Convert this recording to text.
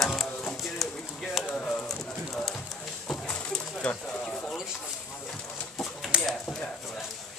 We get it. Go on. Yeah.